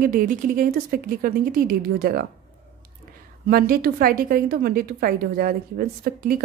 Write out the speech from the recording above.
Daily click करेंगे तो इस पर क्लिक कर देंगे तो ये डेली हो जाएगा। Monday to Friday करेंगे तो Monday to Friday हो जाएगा। देखिए इस पर क्लिक।